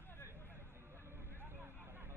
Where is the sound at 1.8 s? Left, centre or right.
Right.